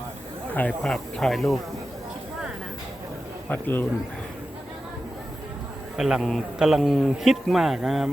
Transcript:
ถ่ายภาพถ่ายรูป คิดว่านะ วัดอรุณ กำลังฮิตมากนะครับ